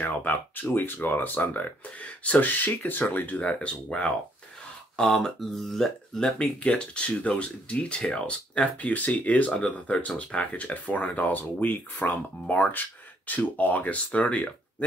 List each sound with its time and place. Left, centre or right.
0.0 s speech: left
3.3 s speech: left
4.9 s speech: centre
6.3 s speech: left
8.5 s speech: left